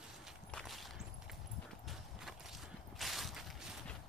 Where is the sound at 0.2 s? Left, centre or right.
Centre.